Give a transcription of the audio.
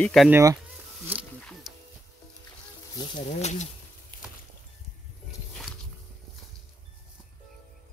Ikannyo mah.